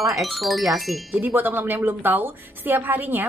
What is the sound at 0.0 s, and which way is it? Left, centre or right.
Speech, centre.